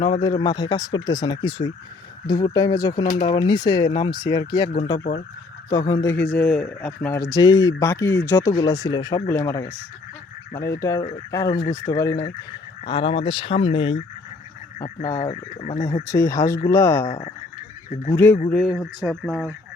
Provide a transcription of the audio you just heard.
আমাদের মাথায় কাজ করতেছে না কিছুই। দুপুর টাইমে যখন আমরা আবার নিচে নামছি আর কি 1 ঘন্টা পর, তখন দেখি যে আপনার যেই বাকি যতগুলা ছিল সবগুলাই মারা গেছে। মানে এটার কারণ বুঝতে পারি নাই। আর আমাদের সামনেই আপনার মানে হচ্ছে এই হাঁসগুলা ঘুরে ঘুরে হচ্ছে আপনার।